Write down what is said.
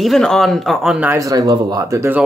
Even on knives that I love a lot, there's